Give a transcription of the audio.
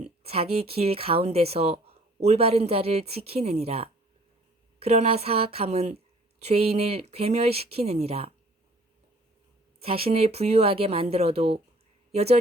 자기 길 가운데서 올바른 자를 지키느니라. 그러나 사악함은 죄인을 괴멸시키느니라. 자신을 부유하게 만들어도 여전히.